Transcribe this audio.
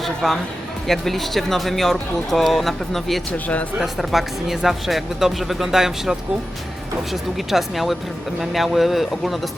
Wam. Jak byliście w Nowym Jorku, to na pewno wiecie, że te Starbucksy nie zawsze jakby dobrze wyglądają w środku, bo przez długi czas miały ogólnodostępne.